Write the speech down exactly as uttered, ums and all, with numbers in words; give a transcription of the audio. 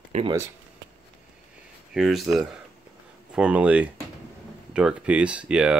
Anyways, here's the formerly dark piece. Yeah.